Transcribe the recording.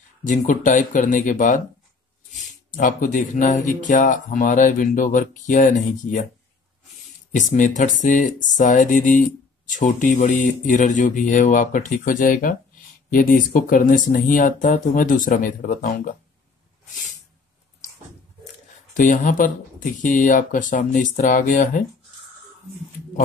जिनको टाइप करने के बाद आपको देखना है कि क्या हमारा विंडो वर्क किया या नहीं किया। इस मेथड से शायद यदि छोटी बड़ी एरर जो भी है वो आपका ठीक हो जाएगा। यदि इसको करने से नहीं आता तो मैं दूसरा मेथड बताऊंगा। तो यहाँ पर देखिए ये आपका सामने इस तरह आ गया है।